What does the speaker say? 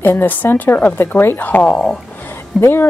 In the center of the great hall. There